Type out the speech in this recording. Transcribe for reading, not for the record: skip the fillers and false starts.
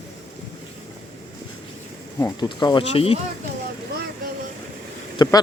О, тут кава, чаї. Тепер.